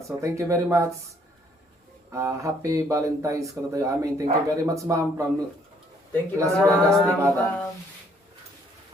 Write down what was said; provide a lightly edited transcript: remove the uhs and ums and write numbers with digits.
So thank you very much. Happy Valentine's kadatayo amin. Thank you very much, ma'am, from Thank you, Las Vegas, Nevada.